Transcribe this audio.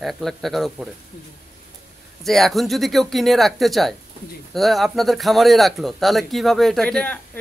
1 লাখ টাকার উপরে। যে এখন যদি কেউ কিনে রাখতে চায়, তাহলে আপনাদের খামারে রাখলো, তাহলে কিভাবে এটা?